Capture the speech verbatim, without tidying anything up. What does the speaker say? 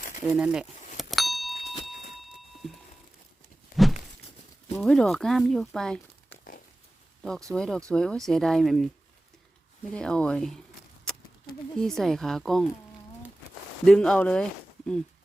เออ นั่นแหละ โอ้ย ดอกงามอยู่ไป ดอกสวย ดอกสวย โอ้ย เสียดายมันไม่ได้เอาไอ้ที่ใส่ขากล้อง ดึงเอาเลย อืม